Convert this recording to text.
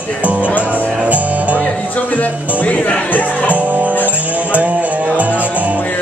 Oh yeah, you told me that way earlier.